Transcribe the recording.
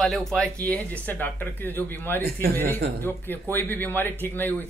वाले उपाय किए हैं जिससे डॉक्टर की जो बीमारी थी मेरी, जो कोई भी बीमारी ठीक नहीं हुई।